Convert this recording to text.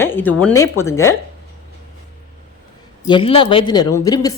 இது ஒன்றே போதுங்க. எல்லா வயதினரும் விரும்பி.